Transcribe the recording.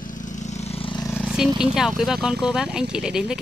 Xin kính chào quý bà con cô bác anh chị lại đến với.